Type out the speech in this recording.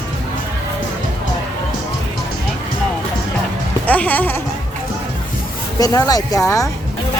เป็นเท่าไหร่จ๊ะ?